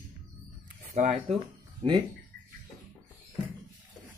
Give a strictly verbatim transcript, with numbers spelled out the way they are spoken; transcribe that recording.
Setelah itu ini.